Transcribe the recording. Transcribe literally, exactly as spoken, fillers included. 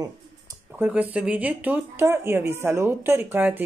Per questo video è tutto, io vi saluto, ricordate.